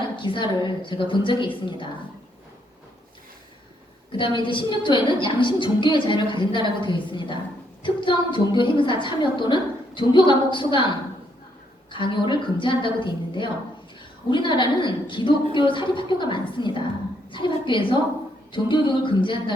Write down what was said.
기사를 제가 본 적이 있습니다. 그 다음에 이제 16조에는 양심 종교의 자유를 가진다라고 되어 있습니다. 특정 종교 행사 참여 또는 종교 과목 수강 강요를 금지한다고 되어 있는데요. 우리나라는 기독교 사립학교가 많습니다. 사립학교에서 종교교육을 금지한다.